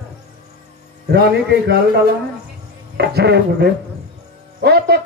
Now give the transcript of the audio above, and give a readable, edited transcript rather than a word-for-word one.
रानी के निकाल डाला है। जरूर गुरुदेव। ओ तो।